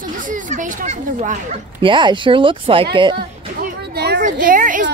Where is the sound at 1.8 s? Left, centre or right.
Centre.